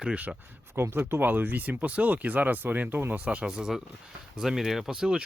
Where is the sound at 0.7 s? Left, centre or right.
Right.